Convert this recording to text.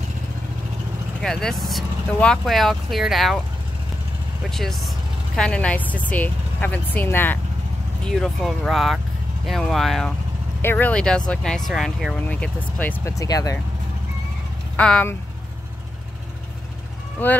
I got this, the walkway all cleared out, which is kind of nice to see. Haven't seen that beautiful rock in a while. It really does look nice around here when we get this place put together. A little